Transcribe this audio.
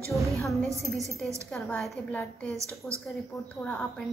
जो भी हमने CBC test करवाए थे, ब्लड टेस्ट, उसका रिपोर्ट थोड़ा अप एंड